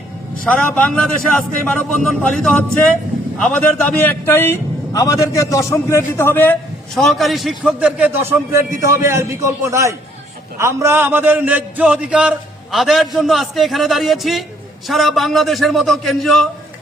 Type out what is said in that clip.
সারা বাংলাদেশে আজকে এই মানববন্ধন পালিত হচ্ছে। আমাদের দাবি একটাই, আমাদেরকে দশম গ্রেড দিতে হবে, সহকারী শিক্ষকদেরকে দশম গ্রেড দিতে হবে, আর বিকল্প নাই। আমরা আমাদের ন্যায্য অধিকার আদায়ের জন্য আজকে এখানে দাঁড়িয়েছি। সারা বাংলাদেশের মতো কেন্দ্রীয়।